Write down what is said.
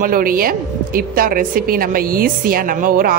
நம்மளுடைய இஃப்தார் ரெசிபி நம்ம ஈஸியாக நம்ம ஒரு